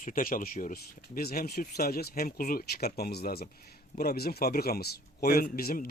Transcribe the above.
Süte çalışıyoruz. Biz hem süt sağacağız hem kuzu çıkartmamız lazım. Bura bizim fabrikamız. Koyun bizim.